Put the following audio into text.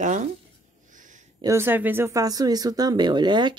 Tá? Às vezes eu faço isso também, olha.